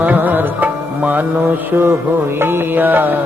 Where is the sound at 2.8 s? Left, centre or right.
Right.